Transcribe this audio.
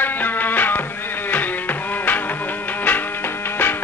जाने को।